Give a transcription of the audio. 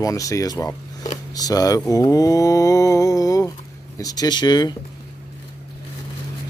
Want to see as well. So, oh, it's tissue.